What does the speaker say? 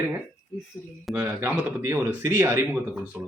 ஈஸ்வரி. உங்க கிராமத்தை பத்தியே ஒரு சிறிய அறிமுகத்தை கொஞ்சம் சொல்லுங்க.